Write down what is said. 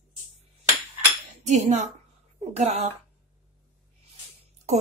عندي هنا قرعه.